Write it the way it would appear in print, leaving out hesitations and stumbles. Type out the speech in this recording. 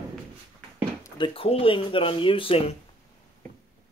The cooling that I'm using